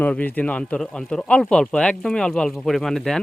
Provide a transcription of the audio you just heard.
15-20 দিন অন্তর অন্তর অল্প অল্প, একদমই অল্প অল্প পরিমাণে দেন।